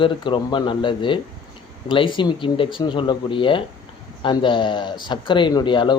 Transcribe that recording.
சுகருக்கு ரொம்ப நல்லது. கிளைசிமிக் இண்டெக்ஸ்னு சொல்லக்கூடிய அந்த சர்க்கரையினுடைய அளவு.